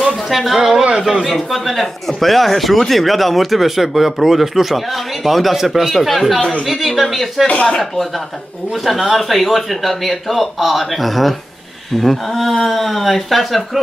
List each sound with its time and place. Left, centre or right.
0.0 s a sound: centre
1.2 s speech: centre
7.4 s speech: left
8.8 s speech: centre